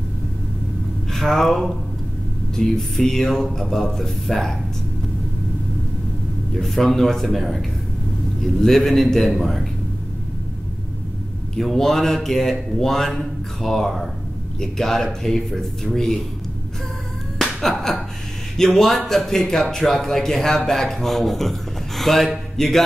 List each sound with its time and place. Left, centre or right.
1.1 s a man's voice: centre
6.5 s a man's voice: centre
11.5 s a man's voice: centre
17.6 s speech: centre